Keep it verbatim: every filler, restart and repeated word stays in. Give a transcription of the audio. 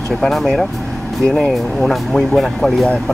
Panamera tiene unas muy buenas cualidades.